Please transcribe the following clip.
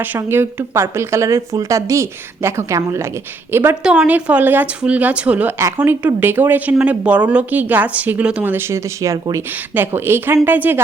সঙ্গেও একটু পার্পেল কালারের ফুলটা দিই, দেখো কেমন লাগে। এবার তো অনেক ফল গাছ ফুল গাছ হলো, এখন একটু ডেকোরেশন মানে বড়লোকি গাছ, সেগুলো তোমাদের সাথে শেয়ার করি। দেখো এইখানটায় যে